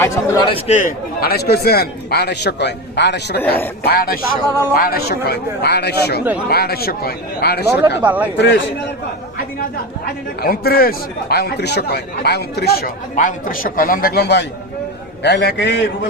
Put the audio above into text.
27 2.5 কে 2.5 কইছেন, 250 কয়, 250 টাকা, 250, 250 কয়, 250, 250 কয়, 250 টাকা, 29, 29, পায় 2900 কয়, পায় 2900, পায় 2900 কয়। লন দেখলাম ভাই, এই লেখে।